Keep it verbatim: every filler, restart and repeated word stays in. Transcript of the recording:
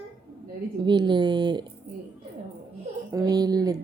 వీళ్ళు వీళ్ళు.